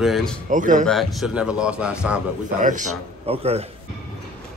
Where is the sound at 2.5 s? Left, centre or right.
Right.